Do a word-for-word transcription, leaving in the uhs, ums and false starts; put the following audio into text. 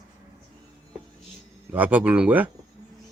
너 아빠 부르는 거야?